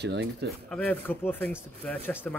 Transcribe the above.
Isn't it? I've heard a couple of things, to be fair. Chester.